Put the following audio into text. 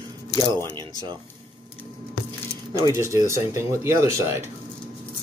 Yellow onion, so. Then we just do the same thing with the other side.